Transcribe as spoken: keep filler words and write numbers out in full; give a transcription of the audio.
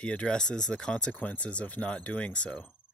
He addresses the consequences of not doing so.